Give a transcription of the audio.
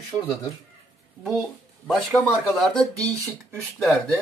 Şuradadır. Bu başka markalarda değişik üstlerde.